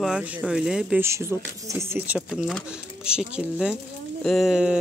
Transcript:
Var şöyle 530 cc çapında bu şekilde.